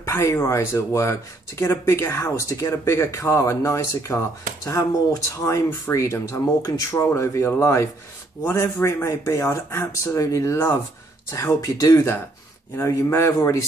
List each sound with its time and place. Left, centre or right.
0.0 s speech: left
5.4 s speech: left